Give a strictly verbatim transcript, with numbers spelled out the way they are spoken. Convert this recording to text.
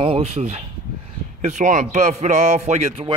This is, just want to buff it off like it's wet.